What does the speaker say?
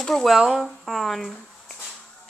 Super well on.